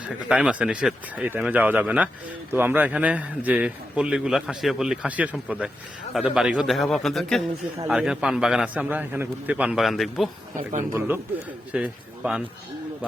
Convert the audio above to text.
একটা টাইম আছে নিষেধ, এই টাইমে যাওয়া যাবে না। তো আমরা এখানে যে পল্লীগুলা, খাসিয়া পল্লী, খাসিয়া সম্প্রদায়, তাদের বাড়িঘর দেখাবো আপনাদেরকে। আর এখানে পান বাগান আছে, আমরা এখানে ঘুরতে পান বাগান দেখবো। একজন বললো সে পান।